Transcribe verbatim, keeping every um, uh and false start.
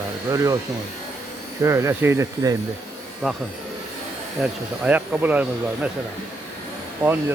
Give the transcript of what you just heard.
Görüyorsunuz. Şöyle seyrettireyim bir. Bakın. Her çeşit ayakkabılarımız var mesela. on lira.